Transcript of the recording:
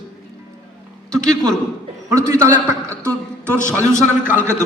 তো কি করবো? বলে তুই তাহলে একটা তোর সলিউশন আমি কালকে দেবো।